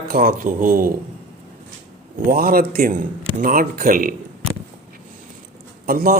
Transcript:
காத்துஹு. வாரத்தின் நாட்கள். அல்லாஹ்.